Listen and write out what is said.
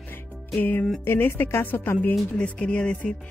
En este caso también les quería decir.